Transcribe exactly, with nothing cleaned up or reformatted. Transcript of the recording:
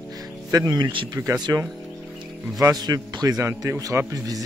Cette multiplication va se présenter ou sera plus visible.